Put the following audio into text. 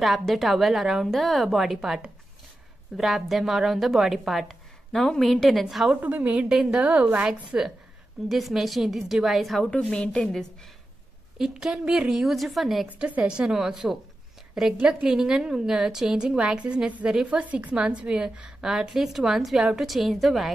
Wrap the towel around the body part. Wrap them around the body part. Now maintenance. How to be maintain the wax, this machine, this device, how to maintain this? It can be reused for next session also. Regular cleaning and changing wax is necessary for 6 months. At least once we have to change the wax.